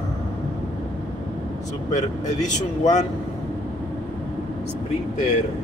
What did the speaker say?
Super Edition One Sprinter.